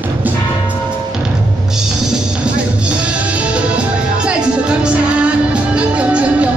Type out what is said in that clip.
再一次感谢咱中正。